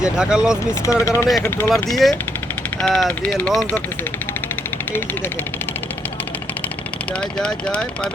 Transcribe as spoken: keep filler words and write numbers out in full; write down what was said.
যে ঢাকার launch miss করার কারণে এখন ট্রলার দিয়ে দিয়ে লঞ্চ ধরতেছে। এই যে দেখেন, যায় যায় যায় পাবে।